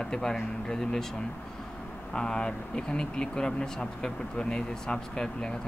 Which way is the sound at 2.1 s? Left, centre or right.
Centre.